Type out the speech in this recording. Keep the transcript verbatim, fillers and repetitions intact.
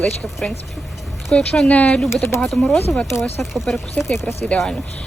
В принципі. Тако, якщо не любите багато морозива, то ось тако перекусити якраз ідеально.